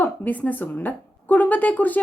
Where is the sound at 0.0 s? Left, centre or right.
Left.